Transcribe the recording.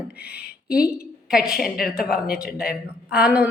ഈ കക്ഷി എന്റെ അടുത്ത് പറഞ്ഞിട്ടുണ്ടായിരുന്നു. ആ.